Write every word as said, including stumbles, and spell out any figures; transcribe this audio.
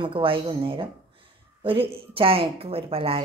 നമുക്ക് വൈകുന്നേരം ഒരു ചായക്ക് ഒരു പലഹാരം.